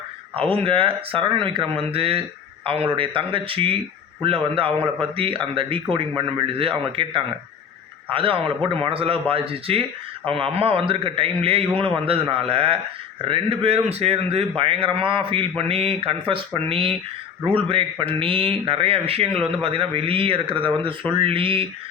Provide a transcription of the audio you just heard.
அவங்க சரவணன் விக்ரம் வந்து அவங்களுடைய தங்கச்சி உள்ளே வந்து அவங்கள பற்றி அந்த டீகோடிங் பண்ணும் பொழுது அவங்க கேட்டாங்க. அது அவங்கள போட்டு மனசளவு பாதிச்சிச்சு. அவங்க அம்மா வந்திருக்க டைம்லேயே இவங்களும் வந்ததுனால ரெண்டு பேரும் சேர்ந்து பயங்கரமாக ஃபீல் பண்ணி, கன்ஃபஸ் பண்ணி, ரூல் பிரேக் பண்ணி, நிறைய விஷயங்கள் வந்து பார்த்திங்கன்னா வெளியே இருக்கிறத வந்து சொல்லி.